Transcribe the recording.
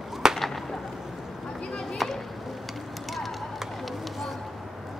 1-1.